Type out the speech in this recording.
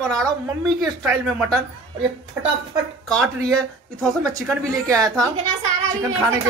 बना रहा हूँ मम्मी के स्टाइल में मटन, और ये फटाफट काट रही है। थोड़ा सा मैं चिकन भी लेके आया था, इतना सारा चिकन खाने के।